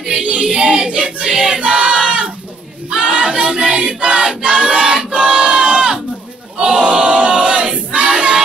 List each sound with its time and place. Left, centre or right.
0.1 s music: right
1.3 s music: centre
1.7 s battle cry: right
3.0 s a sound: right
3.8 s music: right
4.4 s a sound: right
6.8 s a capella: right
7.9 s music: right